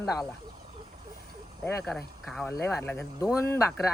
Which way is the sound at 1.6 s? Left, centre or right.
Centre.